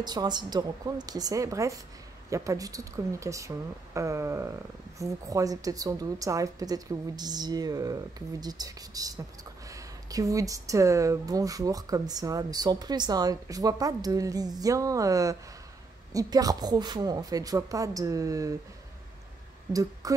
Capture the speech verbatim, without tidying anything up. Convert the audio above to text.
Sur un site de rencontre, qui sait, bref, il n'y a pas du tout de communication. Euh, vous vous croisez peut-être sans doute, ça arrive peut-être que vous disiez, euh, que vous dites, que vous disiez n'importe quoi, que vous dites euh, bonjour comme ça, mais sans plus, hein. Je vois pas de lien euh, hyper profond en fait, je vois pas de, de